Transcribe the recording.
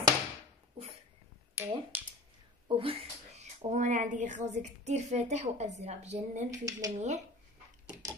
اوف إيه. وهون عندي خوذ كتير فاتح وازرق بجنن، فيه لميع.